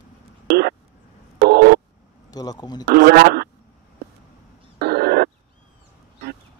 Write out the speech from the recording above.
Pela comunicação.